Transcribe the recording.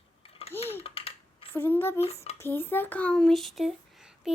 Fırında bir pizza kalmıştı.